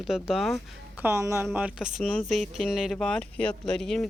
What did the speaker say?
Burada da Kaanlar markasının zeytinleri var. Fiyatları 20.